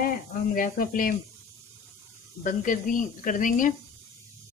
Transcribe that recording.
और हम गैस का फ्लेम बंद कर देंगे।